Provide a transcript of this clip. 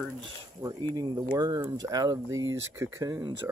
Birds were eating the worms out of these cocoons.